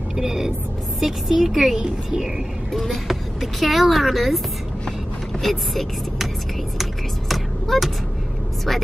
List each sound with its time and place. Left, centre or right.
0.1 s music: centre
0.9 s speech: centre
2.7 s speech: centre
5.4 s speech: centre
7.7 s speech: centre